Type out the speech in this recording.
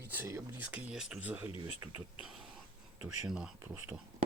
І цієї обрізки є тут взагалі, ось тут от товщина просто.